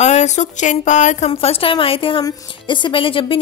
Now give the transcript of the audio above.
और सुख चैन पार्क हम फर्स्ट टाइम आए थे, हम इससे पहले जब भी।